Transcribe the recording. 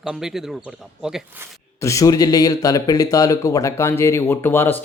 Complete ഇതിൽ ഉൾപ്പെടുത്താം. Okay. Thrissur ജില്ലയിൽ തലപ്പള്ളി താലൂക്ക് വടക്കാഞ്ചേരി ഓട്ടുപാറ.